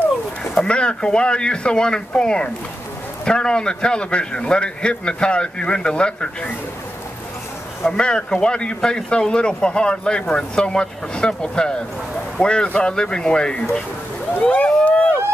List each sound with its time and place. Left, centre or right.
0.7 s speech: centre
7.9 s speech: centre